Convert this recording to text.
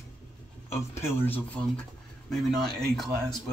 of Pillars of Funk. Maybe not A class, but.